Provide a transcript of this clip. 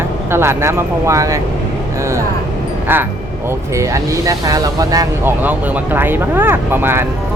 ตลาดน้ำอัมพวาไงเออ อ่ะโอเค อันนี้นะคะเราก็นั่งออกนอกเมืองมาไกลมากประมาณ